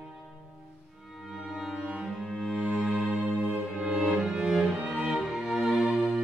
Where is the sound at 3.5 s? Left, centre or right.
Centre.